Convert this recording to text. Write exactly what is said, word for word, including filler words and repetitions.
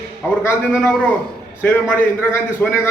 ಅವ್ರ ಕಾಲದಿಂದನೂ ಅವರು ಸೇವೆ ಮಾಡಿ ಇಂದಿರಾ ಗಾಂಧಿ, ಸೋನಿಯಾ ಗಾಂಧಿ.